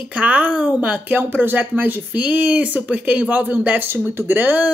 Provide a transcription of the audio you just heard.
Calma, que é um projeto mais difícil, porque envolve um déficit muito grande.